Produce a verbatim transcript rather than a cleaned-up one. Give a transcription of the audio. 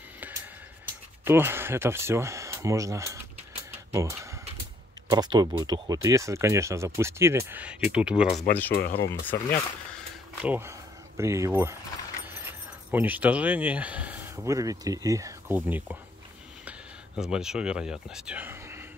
то это все можно, ну, простой будет уход. Если, конечно, запустили и тут вырос большой огромный сорняк, то при его уничтожении вырвете и клубнику с большой вероятностью.